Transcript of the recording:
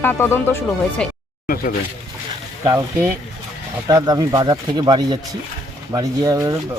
তদন্ত শুরু হয়েছে। কালকে হঠাৎ আমি বাজার থেকে বাড়ি যাচ্ছি, বাড়ি গিয়ে।